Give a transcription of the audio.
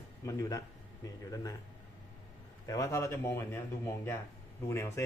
มันอยู่ด้านนี่อยู่ด้านหน้า แต่ว่าถ้าเราจะมองแบบนี้ดูมองยากดูแนวเส้น